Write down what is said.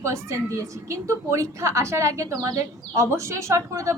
Question দিয়েছি, কিন্তু পরীক্ষা আসার আগে তোমাদের অবশ্যই শর্ট করে দেবো।